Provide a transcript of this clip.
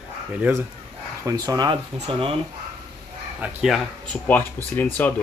Beleza? Ar-condicionado funcionando. Aqui é suporte para o cilindro de CO2.